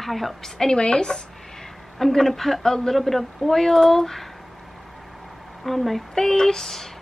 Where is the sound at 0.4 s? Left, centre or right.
Centre.